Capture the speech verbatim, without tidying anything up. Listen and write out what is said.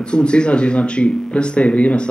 Kad sunce izađe, znači prestaje vrijeme.